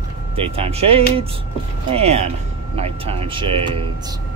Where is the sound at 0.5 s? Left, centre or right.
Right.